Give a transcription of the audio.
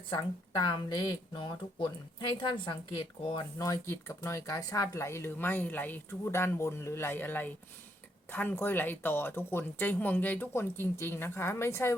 สังตามเลขเนาะทุกคนให้ท่านสังเกตก่อนนอยกิจกับนอยกาชาติไหลหรือไม่ไหลที่ด้านบนหรือไหลอะไร ท่านค่อยไหลต่อทุกคนใจห่วงใยทุกคนจริง ๆนะคะ ไม่ใช่